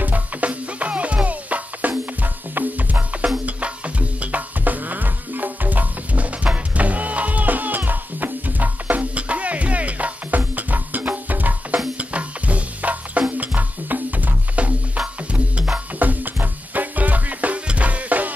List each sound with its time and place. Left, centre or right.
0.0 s music: right